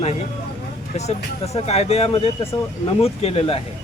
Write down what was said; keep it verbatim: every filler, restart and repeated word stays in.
नाही. तसं तसं कायद्यामध्ये तसं नमूद केलेलं आहे.